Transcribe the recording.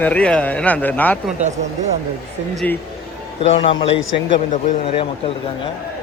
நிறைய, ஏன்னா அந்த நார்த் மெட்ராஸ் வந்து அந்த செஞ்சி, திருவண்ணாமலை, செங்கம் இந்த பகுதியில் நிறையா மக்கள் இருக்காங்க.